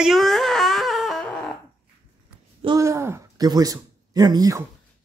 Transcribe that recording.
¡Ayuda! ¡Ayuda! ¿Qué fue eso? Era mi hijo.